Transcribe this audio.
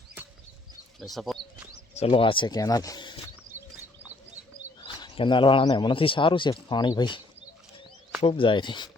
Support. ચલો, આ છે કેનાલ. કેનાલવાળાને હમણાંથી સારું છે, પાણી ભાઈ ખૂબ જાય છે.